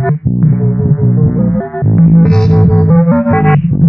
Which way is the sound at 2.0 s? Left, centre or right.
Centre.